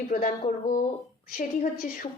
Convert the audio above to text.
প্রদান করব, সেটি হচ্ছে।